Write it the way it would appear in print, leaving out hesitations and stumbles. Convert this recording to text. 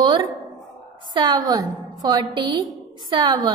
7, 47.